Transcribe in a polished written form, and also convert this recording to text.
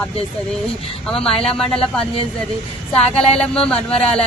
చేస్తుంది. ఆమె మహిళా మండలిలో పనిచేస్తుంది. సాకలైలమ్మ మన్వరాల.